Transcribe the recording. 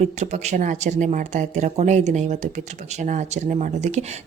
ಪಿತೃಪಕ್ಷನ ಆಚರಣೆ ಮಾಡ್ತಾ ಇರ್ತೀರ. ಕೊನೆಯ ದಿನ ಇವತ್ತು ಪಿತೃಪಕ್ಷನ ಆಚರಣೆ ಮಾಡೋದಕ್ಕೆ.